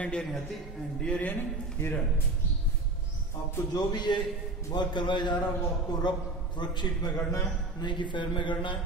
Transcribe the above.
यानी हाथी and dear यानी हिरण। आपको जो भी ये वर्क करवाया जा रहा है वो आपको रफ वर्कशीट में करना है, नहीं कि फेर में करना है।